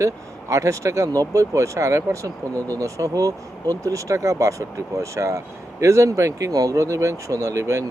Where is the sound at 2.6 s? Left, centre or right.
Left.